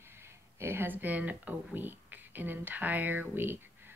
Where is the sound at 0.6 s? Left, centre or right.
Right.